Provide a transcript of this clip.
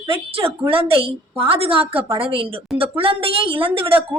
பெற்ற குழந்தை பாதுகாக்கப்பட வேண்டும். இந்த குழந்தையை இழந்துவிடக்.